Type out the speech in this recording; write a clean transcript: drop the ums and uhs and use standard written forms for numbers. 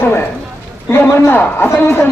ఇక మొన్న అసలు విషయం.